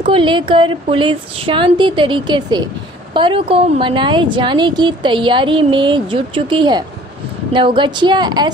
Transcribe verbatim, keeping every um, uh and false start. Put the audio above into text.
को लेकर पुलिस शांति तरीके से पर्व को मनाए जाने की तैयारी में जुट चुकी है। नवगछिया।